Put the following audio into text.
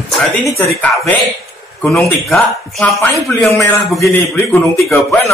Berarti ini jadi KW Gunung Tiga. Ngapain beli yang merah begini? Beli Gunung Tiga bae.